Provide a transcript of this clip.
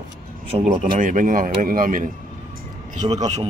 Son glotones, miren, vengan a ver, vengan a ver, miren. Esos pescados son